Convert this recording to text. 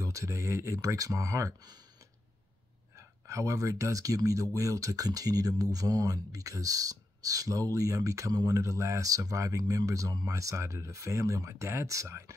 Today, it breaks my heart. However, it does give me the will to continue to move on, because slowly I'm becoming one of the last surviving members on my side of the family, on my dad's side.